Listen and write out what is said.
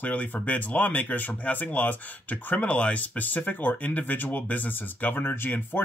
Clearly forbids lawmakers from passing laws to criminalize specific or individual businesses. Governor Gianforte.